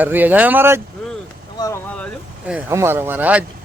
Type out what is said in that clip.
જાય મહારાજ. તમારો મહારાજ. એ અમારો મહારાજ.